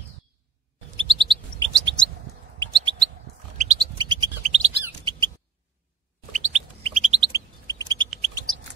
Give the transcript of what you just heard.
(no speech)